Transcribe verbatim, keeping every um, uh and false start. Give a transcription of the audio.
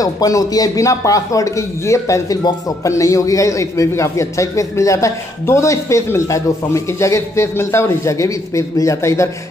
Open होती है, बिना पासवर्ड के ये pencil box open नहीं होगी गाइस। इसमें भी काफ़ी अच्छा स्पेस मिल जाता है, दो दो स्पेस मिलता है दोस्तों में, इस जगह स्पेस मिलता है और इस जगह भी स्पेस मिल जाता है। इधर।